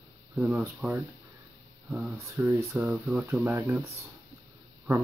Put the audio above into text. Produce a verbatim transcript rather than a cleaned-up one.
for the most part. A series of electromagnets.